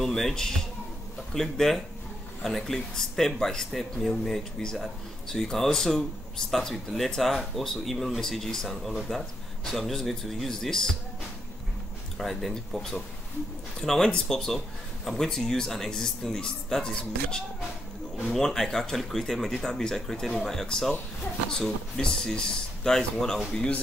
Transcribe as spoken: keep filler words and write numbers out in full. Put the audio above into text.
Merge. I click there and I click step by step mail merge wizard. So you can also start with the letter, also email messages and all of that. So I'm just going to use this. Right, then it pops up. So now when this pops up, I'm going to use an existing list. That is which the one I actually created, my database I created in my Excel. So this is that is one I will be using.